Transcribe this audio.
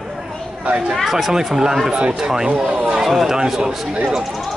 It's like something from Land Before Time, some of the dinosaurs.